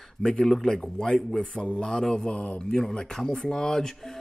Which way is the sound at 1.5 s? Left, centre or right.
Left.